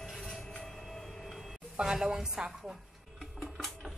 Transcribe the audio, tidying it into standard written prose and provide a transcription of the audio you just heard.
Pangalawang sako.